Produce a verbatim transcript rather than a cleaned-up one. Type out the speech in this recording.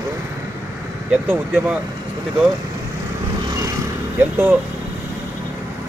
ఎంతో ఉద్యమ స్ఫూర్తితో ఎంతో.